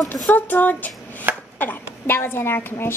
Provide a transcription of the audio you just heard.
Okay, that was in our commercial.